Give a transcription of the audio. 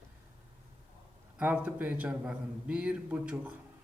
6P çarpı bakın 1,5.